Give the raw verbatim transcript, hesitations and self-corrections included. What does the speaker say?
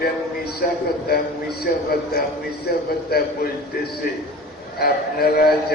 মিশা কথা, মিশা কথা, মিশা কথা বলতেছে। আপনারা।